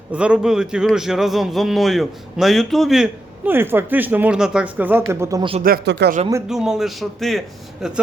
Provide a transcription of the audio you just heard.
Заробили ті гроші разом зі мною на Ютубі. Ну і фактично можна так сказати, бо тому що дехто каже, ми думали, що ти це.